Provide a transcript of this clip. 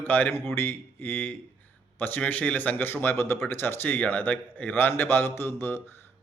കാര്യം കൂടി ഈ പശ്ചിമേഷ്യയിലെ സംഘർഷവുമായി ബന്ധപ്പെട്ട് ചർച്ച ചെയ്യുകയാണ്. അതായത് ഇറാന്റെ ഭാഗത്ത് നിന്ന്